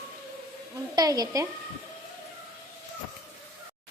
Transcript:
ಆಗೈತೆ.